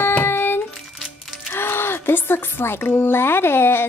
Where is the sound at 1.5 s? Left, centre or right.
Left.